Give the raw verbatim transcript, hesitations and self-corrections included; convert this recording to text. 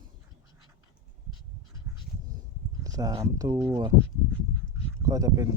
สามตัว ก็จะเป็น